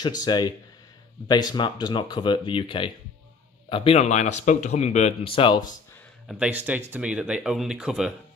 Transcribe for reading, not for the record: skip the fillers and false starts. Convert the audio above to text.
Should say, Basemap does not cover the UK. I've been online, I spoke to Humminbird themselves, and they stated to me that they only cover